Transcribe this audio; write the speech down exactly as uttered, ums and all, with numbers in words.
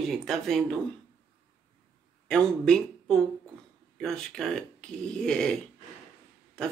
Gente, tá vendo? É um bem pouco. Eu acho que é, que é. Tá